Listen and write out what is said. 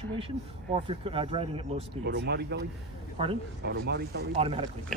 Situation, or if you're driving at low speeds. Automatically? Pardon? Automatically? Automatically.